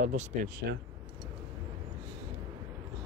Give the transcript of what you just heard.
Albo z 5, nie?